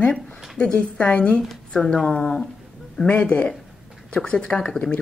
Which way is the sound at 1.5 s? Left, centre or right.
Centre.